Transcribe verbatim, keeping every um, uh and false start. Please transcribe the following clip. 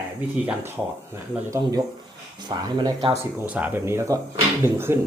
วิธีการถอดนะเราจะต้องยกฝาให้มันได้ เก้าสิบ องศาแบบนี้แล้วก็ดึงขึ้น